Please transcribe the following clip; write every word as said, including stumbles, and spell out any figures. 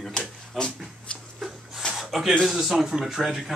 Okay. Um, okay, this is a song from a tragic.